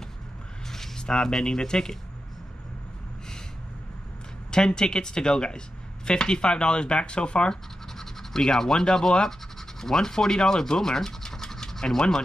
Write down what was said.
Stop bending the ticket. 10 tickets to go, guys. $55 back so far. We got one double up, one $40 boomer, and one money.